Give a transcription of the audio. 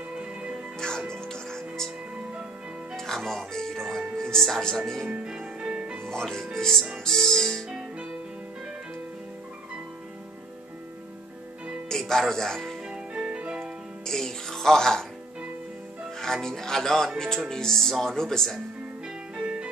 تعلق دارد. تمام ایران، این سرزمین مال عیساست. ای برادر، ای خواهر، همین الان می‌تونی زانو بزنی.